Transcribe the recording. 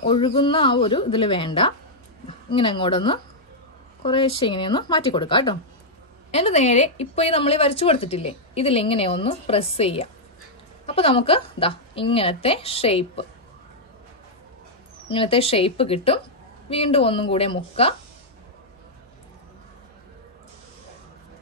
ഒഴുകുന്ന ആ ഒരു ഇതിൽ വേണ്ട, ഇങ്ങനെ അങ്ങോട്ടൊന്ന് കുറേശ്ശെ ഇങ്ങനെയൊന്ന് മാറ്റി കൊടുക്കാം കേട്ടോ. എന്നിട്ട് നേരെ ഇപ്പോൾ ഈ നമ്മൾ വരച്ചു കൊടുത്തിട്ടില്ലേ, ഇതിലിങ്ങനെ ഒന്ന് പ്രസ് ചെയ്യുക. അപ്പോൾ നമുക്ക് ദാ ഇങ്ങനത്തെ ഷേപ്പ് കിട്ടും. വീണ്ടും ഒന്നും കൂടെ മുക്ക.